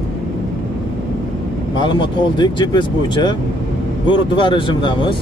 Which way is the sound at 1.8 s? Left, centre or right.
Centre.